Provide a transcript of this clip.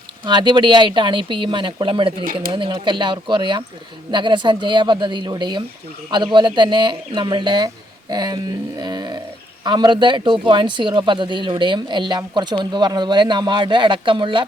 ആദ്യപടിയായിട്ടാണ് ഇപ്പോൾ ഈ മനക്കുളം എടുത്തിരിക്കുന്നത്. നിങ്ങൾക്കെല്ലാവർക്കും അറിയാം, നഗരസഞ്ചയ പദ്ധതിയിലൂടെയും അതുപോലെ തന്നെ നമ്മളുടെ അമൃത് 2.0 പദ്ധതിയിലൂടെയും എല്ലാം കുറച്ച് മുൻപ് പറഞ്ഞതുപോലെ നബാർഡ് അടക്കമുള്ള.